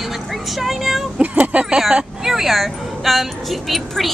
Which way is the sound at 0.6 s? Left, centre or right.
Centre.